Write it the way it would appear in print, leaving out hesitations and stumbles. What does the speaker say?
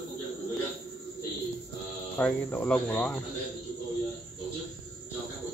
Coi cái độ lông của nó.